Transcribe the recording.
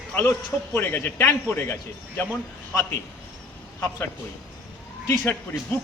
কালো ছোপ পড়ে গেছে, ট্যান পড়ে গেছে, যেমন হাতে হাফ শার্ট পরি, টি শার্ট পরি, বুক।